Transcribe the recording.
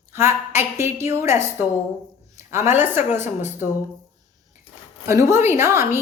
हा ॲटिट्यूड असतो. आम्हालाच सगळं समजतो, अनुभवी ना आम्ही.